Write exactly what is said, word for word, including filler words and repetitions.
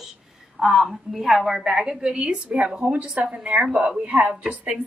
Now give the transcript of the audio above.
Um, we have our bag of goodies. We have a whole bunch of stuff in there, but we have just things.